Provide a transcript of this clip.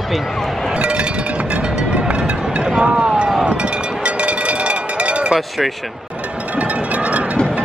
Frustration.